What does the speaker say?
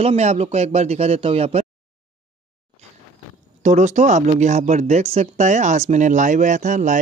चलो मैं आप लोग को एक बार दिखा देता हूँ यहाँ पर। तो दोस्तों आप लोग यहाँ पर देख सकता है आज मैंने लाइव आया था। लाइव।